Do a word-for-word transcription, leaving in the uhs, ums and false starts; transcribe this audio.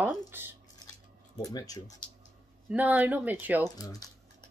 What, Mitchell? No, not Mitchell. No.